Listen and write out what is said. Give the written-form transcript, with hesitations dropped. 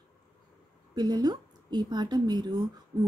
పిల్లలు, ఈ పాఠం మీరు